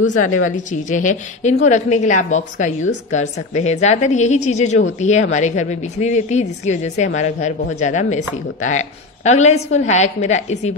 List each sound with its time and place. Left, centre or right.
0.0 s a woman's voice: left